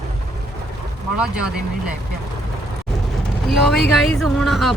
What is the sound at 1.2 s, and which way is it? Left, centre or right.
Speech, centre.